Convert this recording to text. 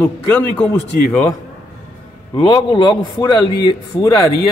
No cano de combustível, ó. Logo, logo furaria.